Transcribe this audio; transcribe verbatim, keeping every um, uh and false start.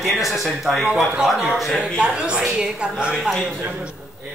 Tiene sesenta y cuatro años, ¿eh? Carlos sí, eh, Carlos es mayor. Carlos.